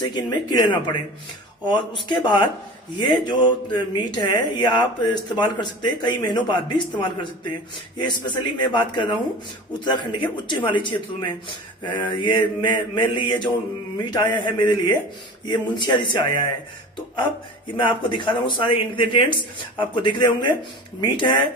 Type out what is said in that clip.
कि इनमें कीड़े ना पड़े। और उसके बाद ये जो मीट है ये आप इस्तेमाल कर सकते हैं, कई महीनों बाद भी इस्तेमाल कर सकते हैं। ये स्पेशली मैं बात कर रहा हूँ उत्तराखंड के उच्च हिमालयी क्षेत्रों में। ये मैं मेनली ये जो मीट आया है मेरे लिए ये मुंशियारी से आया है। तो अब ये मैं आपको दिखा रहा हूँ, सारे इंग्रेडिएंट्स आपको दिख रहे होंगे। मीट है।